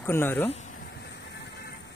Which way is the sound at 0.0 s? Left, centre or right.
Centre.